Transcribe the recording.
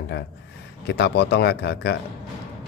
Nah, kita potong agak-agak.